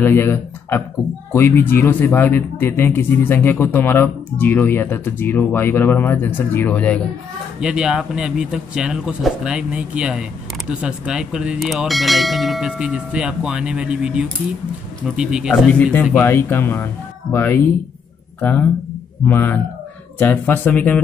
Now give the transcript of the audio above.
लग जाएगा। आपको कोई भी जीरो से भाग देते हैं किसी भी संख्या को तो हमारा जीरो ही आता है, तो जीरो y बराबर हमारा आंसर जीरो हो जाएगा। यदि आपने अभी तक चैनल को सब्सक्राइब नहीं किया है तो सब्सक्राइब कर दीजिए और बेल आइकन जरूर प्रेस कीजिए, जिससे आपको आने वाली वीडियो की नोटिफिकेशन मिल अब लिख लेते हैं सके। y का मान, y का मान चाहे फर्स्ट समीकरण में।